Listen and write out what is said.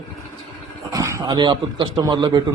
आणि आपण कस्टमरला भेटून.